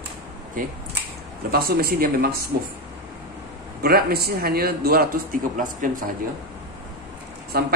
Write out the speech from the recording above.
Okey. Lepas tu mesin dia memang smooth. Berat mesin hanya 213 gram sahaja. Sampai.